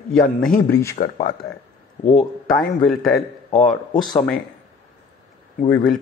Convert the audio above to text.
या नहीं ब्रीच कर पाता है, वो time will tell और उस समय we will.